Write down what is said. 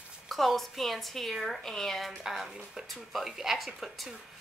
Clothespins here, and you can put two. You can actually put two.